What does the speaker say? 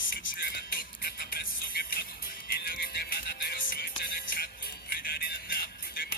술 취하면 똑같아 뱃속의 파도 일렁일 때마다 때려 술잔을 찾고 별다리는 아플 때마다.